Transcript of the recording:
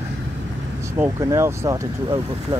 Small canal started to overflow.